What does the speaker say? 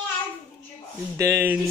Ден.